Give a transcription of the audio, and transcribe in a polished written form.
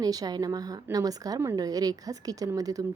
गणेशाय नमः. नमस्कार मंडळी, रेखाच किचनमध्ये तुमचे.